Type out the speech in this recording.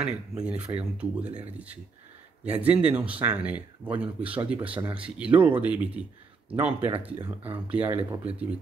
Non gliene frega un tubo dell'RDC. Le aziende non sane vogliono quei soldi per sanarsi i loro debiti, non per ampliare le proprie attività.